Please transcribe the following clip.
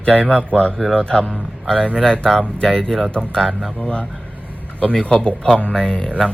ใจมากกว่าคือเราทำอะไรไม่ได้ตามใจที่เราต้องการนะ เพราะว่า ก็มีข้อบกพร่องในร่าง